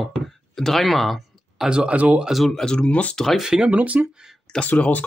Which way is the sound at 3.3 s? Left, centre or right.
Centre.